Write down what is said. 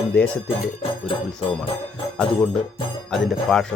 ദേശത്തിന്റെ ഒരു ഉത്സവമാണ്. അതുകൊണ്ട് അതിന്റെ ഭാഷ.